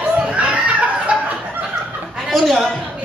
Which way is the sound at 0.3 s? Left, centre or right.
Right.